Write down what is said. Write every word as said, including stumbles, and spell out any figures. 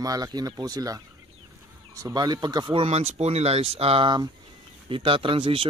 Malaki na po sila. So bali pagka four months po nila is um, ita-transition.